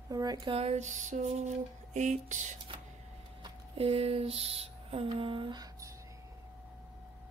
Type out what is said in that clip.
Alright guys, so 8 is,